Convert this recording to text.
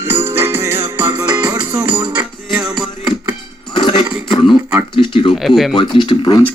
স্বর্ণ, 38টি রৌপ্য ও 35টি ব্রোঞ্জ।